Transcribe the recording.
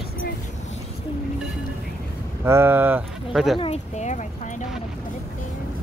Right there. Right there, but I kind of don't want to put it there.